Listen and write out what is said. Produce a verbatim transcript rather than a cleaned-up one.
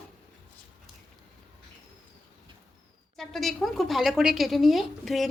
শাকটা দেখুন খুব ভালো করে কেটে নিয়ে ধুয়ে।